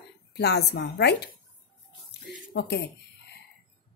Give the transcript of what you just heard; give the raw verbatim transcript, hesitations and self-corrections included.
plasma, right? Okay.